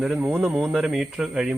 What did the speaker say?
ഒരു 3-3.5 മീറ്റർ കഴിയുമ്പോൾ.